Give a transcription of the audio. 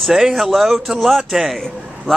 Say hello to Latte.